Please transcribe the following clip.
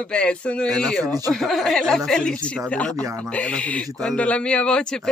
Beh, sono È la io. Felicità, è la felicità della Diana, è la felicità. Quando la mia voce.